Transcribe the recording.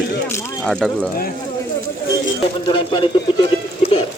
આ ઢગલો. 75 85 75.